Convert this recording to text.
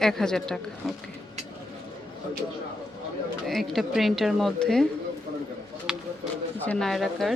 1000 টাকা। ওকে, একটা প্রিন্টের মধ্যে যে নায়রা কাট।